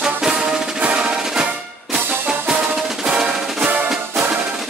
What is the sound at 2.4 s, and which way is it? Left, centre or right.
Music, centre.